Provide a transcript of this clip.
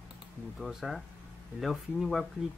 Bouton sa. Lè w fini, w ap klike.